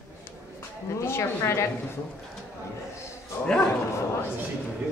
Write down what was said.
That is your product. Ja.